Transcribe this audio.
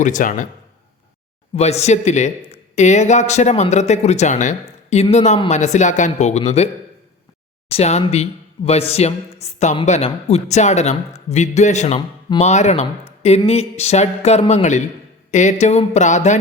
കുറിച്ചാണ്. വശ്യത്തിലെ ഏകാക്ഷര മന്ത്രത്തെക്കുറിച്ചാണ് ഇന്ന് നാം മനസ്സിലാക്കാൻ പോകുന്നത്. ശാന്തി, വശ്യം, സ്തംഭനം, ഉച്ചാടനം, വിദ്വേഷണം, മാരണം എന്നീ ഷഡ്കർമ്മങ്ങളിൽ ഏറ്റവും പ്രാധാന്യം.